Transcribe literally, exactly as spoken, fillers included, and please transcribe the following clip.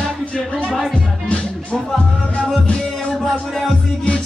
Que você não vai ganhar do Vou falando pra você, o bagulho é o seguinte.